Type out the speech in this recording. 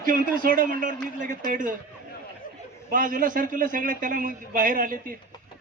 मुख्यमंत्री सोडा म्हणल्यावर मी लगेच तैड बाजूला सरकलं सगळं त्याला, मग बाहेर आले ते.